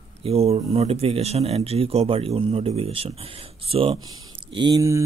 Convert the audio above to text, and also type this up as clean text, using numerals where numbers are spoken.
your notification and recover your notification. So in